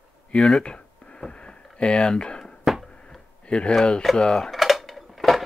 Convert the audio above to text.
unit, and it has